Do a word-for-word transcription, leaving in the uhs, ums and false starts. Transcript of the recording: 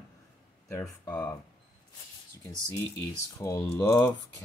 There, uh, as you can see, it's called Love.